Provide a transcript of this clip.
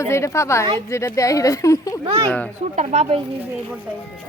যেটা পাবা যেটা দেয় এটা। হ্যাঁ। সুটার বাবা এই যে এই বলটা।